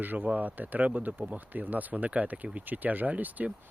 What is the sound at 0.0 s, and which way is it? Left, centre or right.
Speech, right.